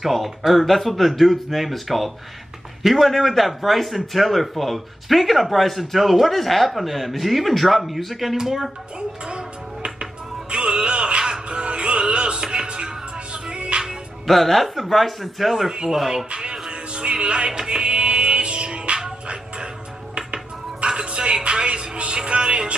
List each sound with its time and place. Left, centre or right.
0.0 s a man's voice: centre
6.2 s a man's voice: centre
10.5 s speech: right
11.4 s music: right
14.2 s a man's voice: centre
16.3 s speech: right
16.6 s music: right
20.8 s speech: right